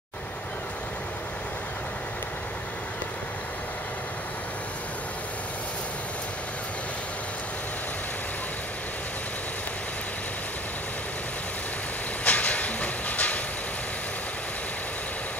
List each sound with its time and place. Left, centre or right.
12.3 s train: left